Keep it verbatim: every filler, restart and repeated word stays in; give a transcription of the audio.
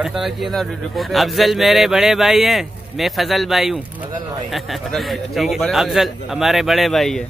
हर तरह की ना रिपोर्ट। अफजल मेरे बड़े भाई हैं, मैं फजल भाई हूँ। फजल भाई, फजल भाई, अच्छा वो बड़े अफजल हमारे बड़े भाई है।